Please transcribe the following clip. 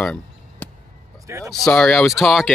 Sorry, I was talking.